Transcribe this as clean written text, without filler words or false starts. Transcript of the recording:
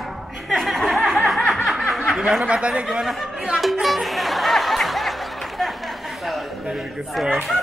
Gimana matanya gimana? Hilang. Kesel.